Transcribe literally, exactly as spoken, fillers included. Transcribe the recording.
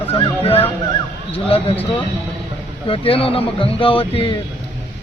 ಸಮಿತಿಯ ಜಿಲ್ಲಾಧ್ಯಕ್ಷರು. ಇವತ್ತೇನು ನಮ್ಮ ಗಂಗಾವತಿ.